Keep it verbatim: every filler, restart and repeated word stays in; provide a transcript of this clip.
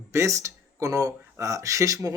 Best কোনো শেষ মুহূর্তে।